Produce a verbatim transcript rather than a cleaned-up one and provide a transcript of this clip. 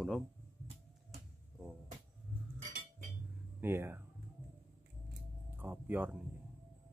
Om. Oh. Ini ya, kopyor nih.